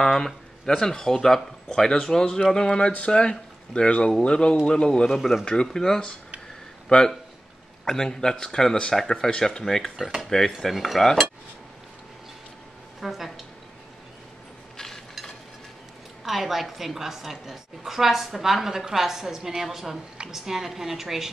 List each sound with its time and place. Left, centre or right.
0.0 s a man's voice: centre
10.7 s cutlery: centre
13.0 s cutlery: centre
16.3 s a woman's voice: centre